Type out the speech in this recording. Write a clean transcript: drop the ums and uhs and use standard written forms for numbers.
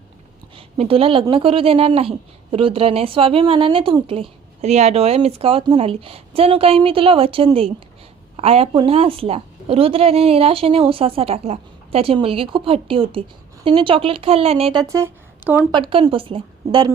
मी तुला लग्न करू देणार नाही, रुद्रने स्वाभिमानाने थुंकले. रिया डोळे मिचकावत म्हणाली, जणू काही मी तुला वचन देईन. आया पुन्हा हसल्या. रुद्रने निराशेने उसासा टाकला. त्याची मुलगी खूप हट्टी होती. तिने चॉकलेट खाल्ल्याने त्याचे तोंड पटकन पुसले. दरम्यान.